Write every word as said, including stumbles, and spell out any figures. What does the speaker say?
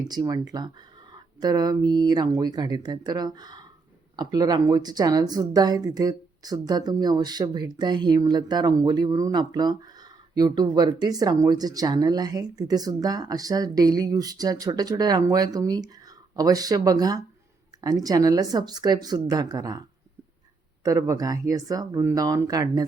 म्हटलं तर मी रांगोळी काढत आहे. तर आपलं रांगोळीचं चॅनलसुद्धा आहे, तिथे सुद्धा तुम्ही अवश्य भेट द्या. हेमलता रंगोली म्हणून आपलं यूट्यूबवरतीच रांगोळीचं चॅनल आहे. तिथेसुद्धा अशा डेली यूजच्या छोट्या छोट्या रांगोळ्या तुम्ही अवश्य बघा आणि चॅनलला सबस्क्राईबसुद्धा करा. तर बघा, ही असं वृंदावन काढण्यात.